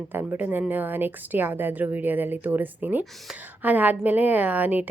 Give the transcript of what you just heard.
ಅಂತ ಅಂದ್ಬಿಟ್ಟು ನಾನು ನೆಕ್ಸ್ಟ್ ಯಾವುದಾದ್ರೂ ವೀಡಿಯೋದಲ್ಲಿ ತೋರಿಸ್ತೀನಿ. ಅದಾದಮೇಲೆ ನೀಟಾಗಿ.